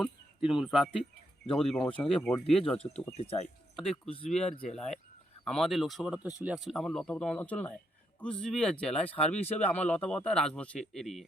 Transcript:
তৃণমূল প্রার্থী জগদীশ বাবুর সঙ্গে ভোট দিয়ে জয়যুক্ত করতে চাই। আমাদের কুচবিহার জেলায় আমাদের লোকসভাটা তো অ্যাকচুয়ালি আমার লতাপাতা অঞ্চল নয়, কুচবিহার জেলায় সার্বিক হিসেবে আমার লতাপাতা রাজবংশী এড়িয়ে।